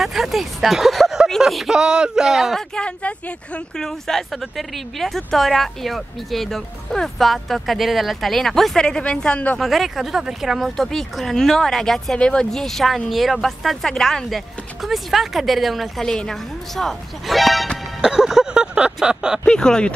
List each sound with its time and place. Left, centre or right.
0.0 s a woman's voice: centre
2.5 s a woman's voice: centre
3.7 s a woman's voice: centre
9.6 s a woman's voice: centre
16.0 s a woman's voice: centre
18.0 s a sound: centre
19.4 s a woman's voice: centre